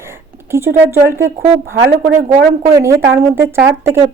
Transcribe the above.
কিছুটা জলকে খুব ভালো করে গরম করে নিয়ে তার মধ্যে 4 থেকে